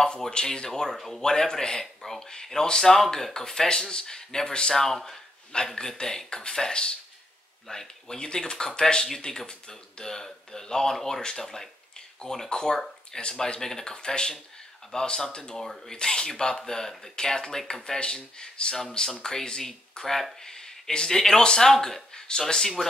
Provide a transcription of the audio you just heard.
Or change the order or whatever the heck, bro. It don't sound good. Confessions never sound like a good thing. Confess. Like when you think of confession, you think of the law and order stuff, like going to court and somebody's making a confession about something, or you're thinking about the Catholic confession, some crazy crap. It don't sound good. So let's see what.